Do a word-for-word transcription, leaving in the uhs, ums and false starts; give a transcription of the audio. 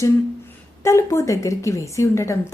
తలుపు దగ్గరికి వేసి ఉండటంతో.